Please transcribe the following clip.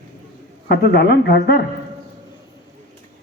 आता झाला ना खासदार.